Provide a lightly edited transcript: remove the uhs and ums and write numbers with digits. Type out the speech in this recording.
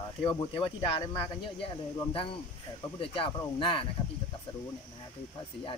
เทวบุตรเทวธิดาอะไรมากันเยอะแยะเลยรวมทั้งพระพุทธเจ้าพระองค์หน้านะครับที่จะตรัสรู้เนี่ยนะคือพระศรีอา